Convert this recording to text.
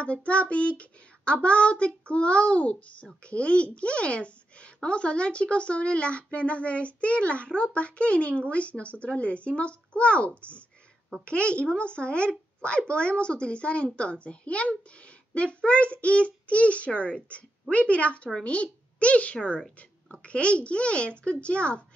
The topic about the clothes, okay, yes. Vamos a hablar, chicos, sobre las prendas de vestir, las ropas que en English nosotros le decimos clothes, ok, y vamos a ver cuál podemos utilizar entonces, bien. The first is t-shirt. Repeat after me, t-shirt. Okay, yes, good job.